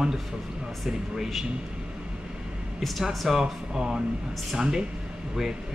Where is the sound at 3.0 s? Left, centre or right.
Centre.